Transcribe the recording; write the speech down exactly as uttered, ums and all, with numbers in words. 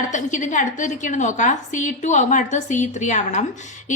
അടുത്ത എനിക്ക് ഇതിന്റെ അടുത്തിരിക്കണം നോക്കാം. സി ടു ആകുമ്പോൾ അടുത്ത സി ത്രീ ആവണം.